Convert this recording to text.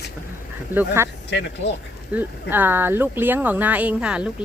ลูคัส 10 o'clock. ลูกเลี้ยงของนาเองค่ะ ลูก